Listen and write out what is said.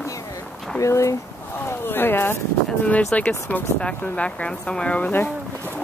Really? Oh yeah. And then there's like a smokestack in the background somewhere over there.